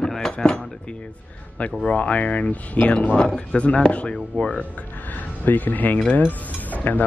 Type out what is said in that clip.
And I found these like raw iron key and lock. It doesn't actually work, but you can hang this, and that.